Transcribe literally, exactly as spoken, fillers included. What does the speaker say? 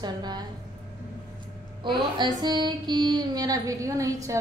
चल रहा है। वो ऐसे कि मेरा वीडियो नहीं चल।